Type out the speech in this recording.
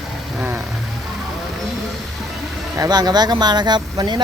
ใครว่างก็แวะเข้ามานะครับ วันนี้